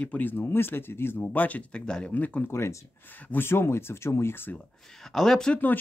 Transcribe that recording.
По-різному мислять, різному бачать і так далі. У них конкуренція в усьому, і це в чому їх сила. Але абсолютно.